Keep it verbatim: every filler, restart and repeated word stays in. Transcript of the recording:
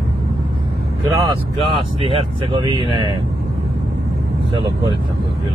Kras, krasni Hercegovine. Selo Korita koje je bilo.